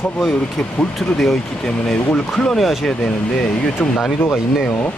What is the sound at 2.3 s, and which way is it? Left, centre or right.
Speech, centre.